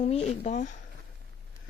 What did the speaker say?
มีอีกบ่